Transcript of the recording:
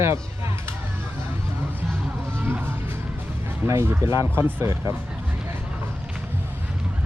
ครับ ในจะเป็นลานคอนเสิร์ตครับ